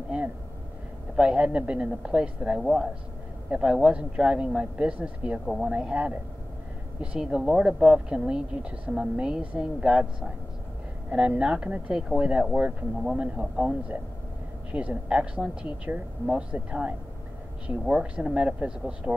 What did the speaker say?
In. If I hadn't have been in the place that I was, if I wasn't driving my business vehicle when I had it. You see, the Lord above can lead you to some amazing God signs. And I'm not going to take away that word from the woman who owns it. She is an excellent teacher most of the time. She works in a metaphysical store.